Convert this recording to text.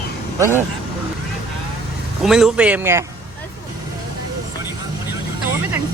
เฮ้ย กูไม่รู้เฟรมไง แต่ว่าไม่แต่ง